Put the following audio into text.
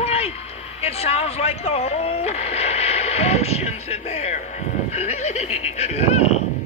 Right. It sounds like the whole ocean's in there.